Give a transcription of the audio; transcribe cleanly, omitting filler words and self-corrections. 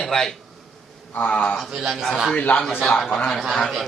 อย่างไร ฮาฟิลลามีสละ ฮาฟิลลามีสละก่อนหน้า ก่อนหน้า